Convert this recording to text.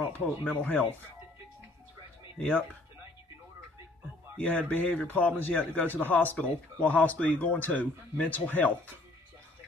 Mental health. Yep. You had behavior problems, you had to go to the hospital. What hospital are you going to? Mental health.